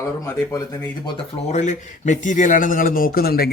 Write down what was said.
കളറും അതേപോലെ തന്നെ ഇതുപോലത്തെ ഫ്ലോറൽ മെറ്റീരിയലാണ് നിങ്ങൾ നോക്കുന്നുണ്ടെങ്കിൽ.